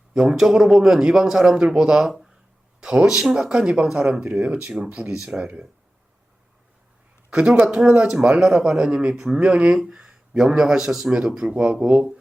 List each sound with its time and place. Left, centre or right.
0.1 s speech: centre
7.3 s speech: centre
7.9 s speech: centre